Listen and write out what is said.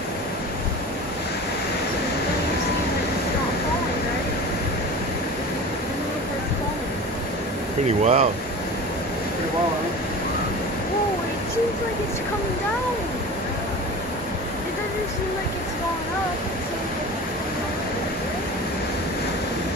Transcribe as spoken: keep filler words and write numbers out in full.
So you know you're saying that it's not falling, right? The little part's falling. Pretty wild. Pretty wild, huh? Whoa, it seems like it's coming down. It doesn't seem like it's going up. It seems like it's coming away.